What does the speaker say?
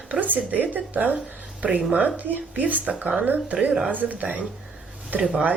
Процідити та приймати пів стакана 3 рази в день. Тривалість.